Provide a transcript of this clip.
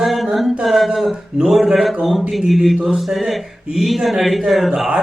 ನಂತರದ ನೋಡ್ಗಳ ಕೌಂಟಿಂಗ್ ಇಲ್ಲಿ ತೋರಿಸ್ತಾ ಇದೆ. ಈಗ ನಡೀತಾ ಇರೋದು.